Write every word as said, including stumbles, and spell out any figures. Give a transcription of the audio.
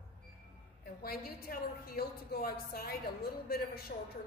And when you tell her heel to go outside, a little bit of a shorter